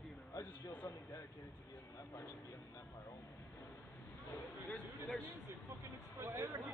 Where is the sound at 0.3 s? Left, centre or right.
Left.